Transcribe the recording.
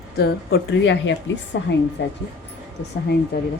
तर कटोरी आहे आपली 6 इंचाची, तर 6 इंचाची.